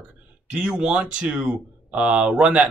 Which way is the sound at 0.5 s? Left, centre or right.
Centre.